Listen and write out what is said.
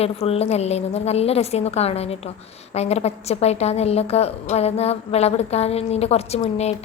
Full നെല്ലായിരുന്നു. നല്ല രസമായിരുന്നു കാണാൻ കേട്ടോ. ഭയങ്കര പച്ചപ്പായിട്ട് ആ നെല്ലൊക്കെ വളർന്ന് ആ വിളവെടുക്കാൻ കുറച്ച് മുന്നേ ആയിട്ട്.